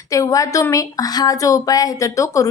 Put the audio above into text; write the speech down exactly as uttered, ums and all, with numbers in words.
तेव्हा तुम्ही हा जो उपाय आहे तर तो करू.